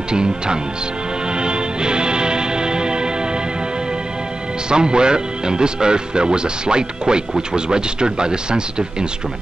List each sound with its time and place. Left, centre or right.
0.1 s speech: right
1.3 s music: right
4.6 s speech: right